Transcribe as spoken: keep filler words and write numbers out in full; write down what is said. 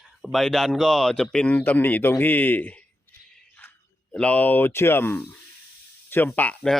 ใบดันก็จะเป็นตำหนิตรงที่ เราเชื่อม เชื่อมปะนะฮะ